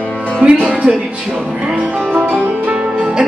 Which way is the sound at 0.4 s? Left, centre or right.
Right.